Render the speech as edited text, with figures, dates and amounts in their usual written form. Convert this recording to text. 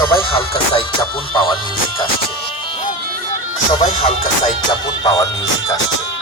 সবাই হালকা side চাপুন, power music আসছে। সবাই হালকা সাইড চাপুন, পাওয়ার মিউজিক আসছে।